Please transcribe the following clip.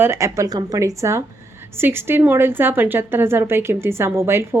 Apple कंपनीचा 16 मॉडेलचा 75,000 रुपये किमतीचा मोबाईल फोन.